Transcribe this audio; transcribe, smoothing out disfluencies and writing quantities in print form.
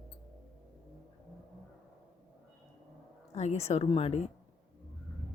ಹಾಗೆ ಸರ್ವ್ ಮಾಡಿ.